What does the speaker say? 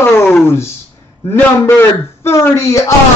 Numbered 30